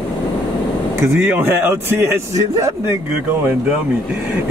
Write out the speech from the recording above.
Cause he on that OTS shit, that nigga going dummy.